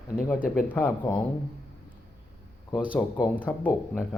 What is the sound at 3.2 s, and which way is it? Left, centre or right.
Speech, centre.